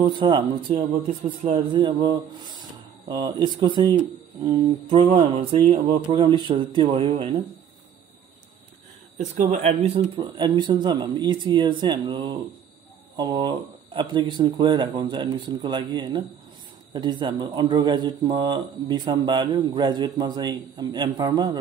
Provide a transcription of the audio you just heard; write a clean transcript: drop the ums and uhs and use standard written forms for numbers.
छ हाम्रो चाहिँ। अब त्यसपछि लगाएर चाहिँ अब यसको चाहिँ प्रोग्रामहरू चाहिँ अब प्रोग्राम लिस्टहरू त्यो भयो, होइन। यसको अब एडमिसन चाहिँ हामी इच इयर चाहिँ हाम्रो अब एप्लिकेसन खुलाइरहेको हुन्छ एडमिसनको लागि, होइन। That is हाम्रो अन्डर ग्रेजुएटमा बिफार्म भइहाल्यो, ग्रेजुएटमा चाहिँ एमफार्मा।